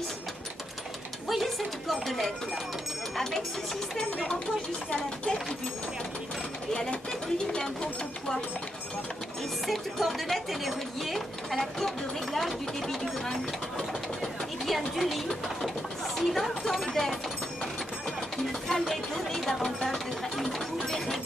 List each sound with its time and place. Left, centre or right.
1.3 s speech: centre
4.9 s speech: centre
6.7 s speech: centre
9.7 s speech: centre
18.5 s music: centre